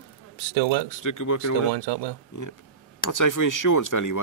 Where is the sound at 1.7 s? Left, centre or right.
Right.